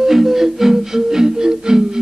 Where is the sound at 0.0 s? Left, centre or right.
Centre.